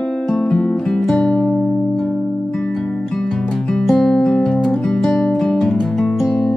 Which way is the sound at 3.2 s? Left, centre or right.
Centre.